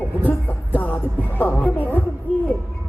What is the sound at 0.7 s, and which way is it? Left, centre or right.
Music, left.